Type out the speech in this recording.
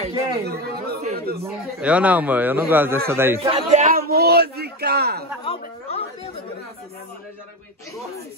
Eu não, mano. Eu não gosto dessa daí. Cadê a música?